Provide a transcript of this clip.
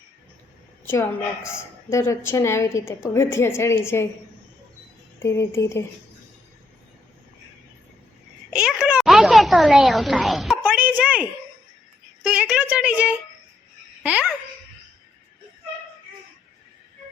જો આ મોક્ષ દરરોજ છે ને આવી રીતે પગથિયા ચડી જાય ધીરે ધીરે. એકલો ऐसे तो नहीं होता है। પડી જાય. તું એકલો ચડી જાય, હે?